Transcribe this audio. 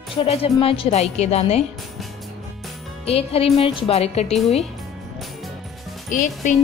छोटा चम्मच राई के दाने, एक हरी मिर्च बारीक कटी हुई, एक पिंच।